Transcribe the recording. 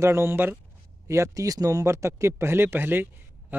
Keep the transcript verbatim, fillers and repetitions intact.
नवंबर या तीस नवंबर तक के पहले पहले।